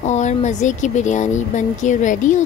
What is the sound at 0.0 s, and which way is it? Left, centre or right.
A woman's voice, left.